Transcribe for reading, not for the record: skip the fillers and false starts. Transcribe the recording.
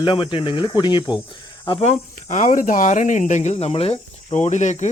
മറ്റുണ്ടെങ്കിൽ കുടുങ്ങിപ്പോകും. അപ്പോൾ ആ ഒരു ധാരണ ഉണ്ടെങ്കിൽ നമ്മൾ റോഡിലേക്ക്